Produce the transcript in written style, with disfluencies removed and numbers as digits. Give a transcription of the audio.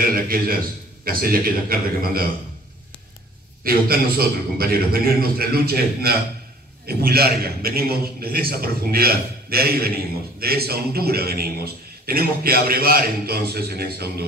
Eran aquellas Casella, aquellas cartas que mandaba. Digo, están nosotros, compañeros. Venimos, nuestra lucha es muy larga, venimos desde esa profundidad, de ahí venimos, de esa hondura venimos. Tenemos que abrevar entonces en esa hondura.